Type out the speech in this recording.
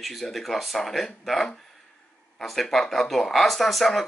Decizia de clasare, da? Asta e partea a doua. Asta înseamnă